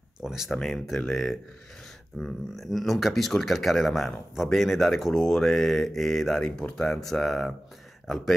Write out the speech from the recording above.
Onestamente non capisco il calcare la mano, va bene dare colore e dare importanza al